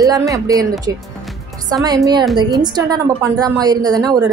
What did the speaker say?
எல்லாமே அப்படியே இருந்துச்சு. செம்ம எம்மியாக இருந்தது. இன்ஸ்டண்ட்டாக நம்ம பண்ணுற மாதிரி இருந்ததுன்னா ஒரு